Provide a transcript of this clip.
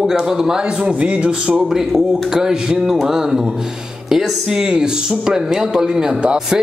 Gravando mais um vídeo sobre o Kanjinunano. Esse suplemento alimentar.